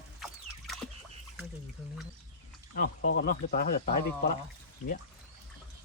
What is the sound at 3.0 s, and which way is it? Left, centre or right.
Speech, left.